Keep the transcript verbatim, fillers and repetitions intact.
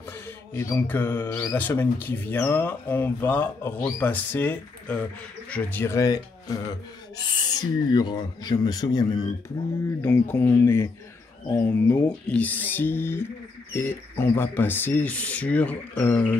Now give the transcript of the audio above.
Et donc euh, la semaine qui vient, on va repasser, euh, je dirais, euh, sur, je me souviens même plus, donc on est en eau ici et on va passer sur euh,